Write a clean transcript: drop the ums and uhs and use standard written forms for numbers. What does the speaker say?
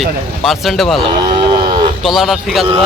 পার্সেন্টে ভালো, তলাটা ঠিক আছে ভাই।